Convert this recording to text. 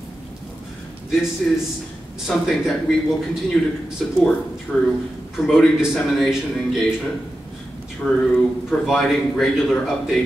This is something that we will continue to support through promoting dissemination and engagement, through providing regular updates.